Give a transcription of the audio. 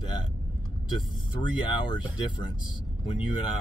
That to 3 hours difference when you and I